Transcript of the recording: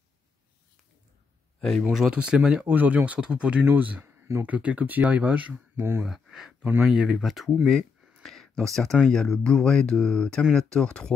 Hey, bonjour à tous les manias, aujourd'hui on se retrouve pour du Noz. Donc quelques petits arrivages. Bon, dans le main il n'y avait pas tout, mais dans certains il y a le Blu-ray de Terminator 3.